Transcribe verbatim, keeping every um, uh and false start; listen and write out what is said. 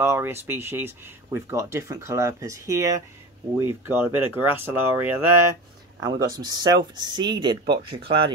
Species. We've got different Caulerpas here, we've got a bit of Gracilaria there, and we've got some self-seeded Botrycladia.